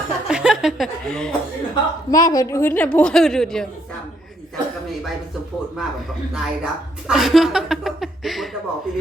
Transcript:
มาเพิ่นอื่นน่ะผัวอืดๆอยู่ ซ้ำซ้ำก็ไม่ใบผสมโพดมากแบบตายดับ ทุกคนจะบอกพี่